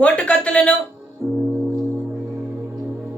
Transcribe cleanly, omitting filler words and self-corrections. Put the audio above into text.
పోటుకత్తులను.